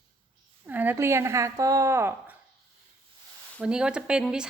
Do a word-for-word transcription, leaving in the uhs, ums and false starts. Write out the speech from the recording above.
นักเรียนนะคะก็ วันนี้ก็จะเป็นวิชา